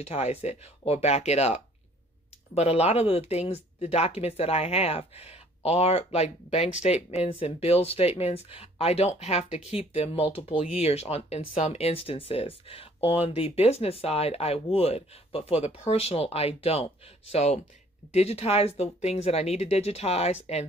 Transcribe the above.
Digitize it or back it up. But a lot of the things, the documents that I have are like bank statements and bill statements. I don't have to keep them multiple years in some instances. On the business side, I would, but for the personal, I don't. So digitize the things that I need to digitize and